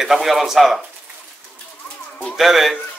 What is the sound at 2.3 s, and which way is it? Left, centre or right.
Speech, centre.